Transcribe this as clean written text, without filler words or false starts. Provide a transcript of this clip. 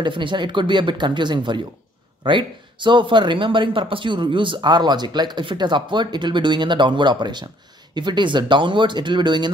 Definition, it could be a bit confusing for you, right? So for remembering purpose, you use R logic. Like if it is upward, it will be doing in the downward operation. If it is downwards, it will be doing in the